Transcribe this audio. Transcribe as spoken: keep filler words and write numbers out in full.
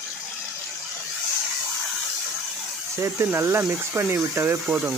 சேர்த்து நல்லா மிக்ஸ் பண்ணி விட்டாவே போதுங்க.